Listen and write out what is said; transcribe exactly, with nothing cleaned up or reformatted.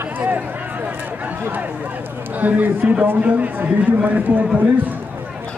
Shri C. Doungel, D G Manipur Police.